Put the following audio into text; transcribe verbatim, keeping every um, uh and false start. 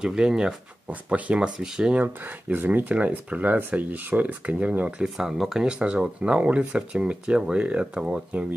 Удивление с плохим освещением изумительно исправляется еще и сканирование от лица. Но, конечно же, вот на улице в темноте вы этого вот не увидите.